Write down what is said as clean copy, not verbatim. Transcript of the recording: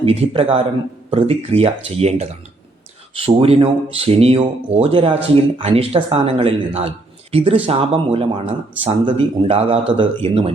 വിധിപ്രകാരം പ്രതിക്രിയ ചെയ്യേണ്ടതാണ്. സൂര്യനോ ശനിയോ ഓജരാശിയിൽ അനിഷ്ടസ്ഥാനങ്ങളിൽ നിന്നാൽ പിതൃശാപം മൂലമാണ് സന്തതി ഉണ്ടാകാത്തത് എന്ന്.